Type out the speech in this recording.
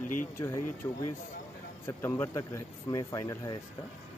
League जो है ये 24 सितंबर तक में फाइनल है इसका।